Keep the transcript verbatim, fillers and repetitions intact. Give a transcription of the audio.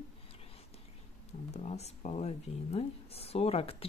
Два с половиной, сорок три.